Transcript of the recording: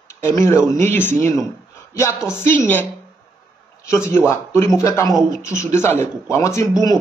Ẹ̀mí rẹ̀ ò níyì sí yín nù. Yàtọ̀ sí yẹn, ṣó ti yé wa? Torí mo fẹ́ ká mọ túṣu désàlẹ̀ kòkó àwọn tí ń bú.